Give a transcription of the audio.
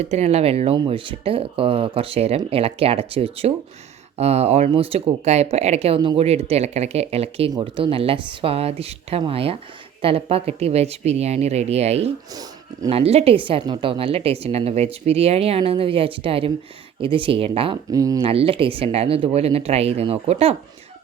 ത്തിനുള്ള വെള്ളവും ഒഴിച്ചിട്ട് കുറച്ച് നേരം ഇളക്കി അടച്ച് വെച്ചു. ഓൾമോസ്റ്റ് കുക്കായപ്പോൾ ഇടയ്ക്ക് ഒന്നും കൂടി എടുത്ത് ഇളക്കിളക്കി ഇളക്കിയും കൊടുത്തു. നല്ല സ്വാദിഷ്ടമായ തലപ്പാക്കട്ടി വെജ് ബിരിയാണി റെഡിയായി. നല്ല ടേസ്റ്റായിരുന്നു കേട്ടോ, നല്ല ടേസ്റ്റ് ഉണ്ടായിരുന്നു. വെജ് ബിരിയാണിയാണെന്ന് വിചാരിച്ചിട്ട് ആരും ഇത് ചെയ്യണ്ട, നല്ല ടേസ്റ്റ് ഉണ്ടായിരുന്നു. ഇതുപോലെ ഒന്ന് ട്രൈ ചെയ്ത് നോക്കൂ കേട്ടോ.